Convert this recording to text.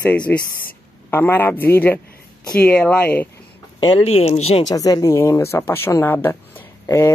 Vocês a maravilha que ela é. LM, gente, as LM, eu sou apaixonada.